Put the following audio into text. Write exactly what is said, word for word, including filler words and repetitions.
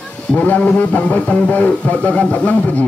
Boriang lagi tangboi tangboi photo kan tatnang peji.